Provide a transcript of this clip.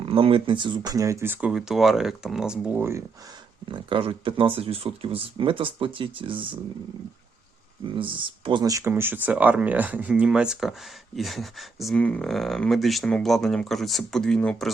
На митниці зупиняють військові товари, як там у нас було, і кажуть, 15% з мита сплатіть з позначками, що це армія німецька, і з медичним обладнанням кажуть, це подвійного призначення.